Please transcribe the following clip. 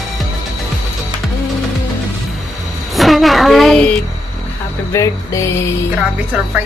Sana all. Babe, happy birthday. Grabe, surprise.